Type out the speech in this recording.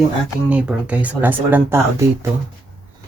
Yung aking neighbor, guys. Walang tao dito.